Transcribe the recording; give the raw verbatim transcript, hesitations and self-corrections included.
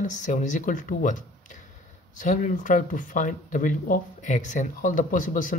Seven is equal to one. So here we will try to find the value of x, and all the possible solutions.